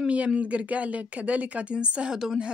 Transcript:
كمية من الكركاع اللي كذلك غادي نصهدو.